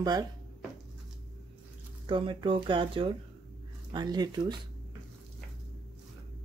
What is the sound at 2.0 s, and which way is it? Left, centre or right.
Speech, right.